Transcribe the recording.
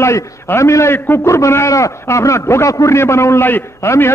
हामीलाई कुकुर बनाएर आफ्ना ढोका कुर्ने बनाउनलाई हामी।